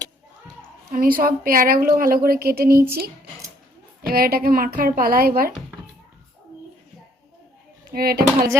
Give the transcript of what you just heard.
আমি সব পেয়ারাগুলো ভালো করে কেটে নিয়েছি। এবার এটাকে মাখার পালা। এবার এটা ভাজা।